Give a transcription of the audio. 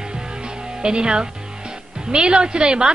Anyhow, మీలో వచ్చిన ఈ మార్పు.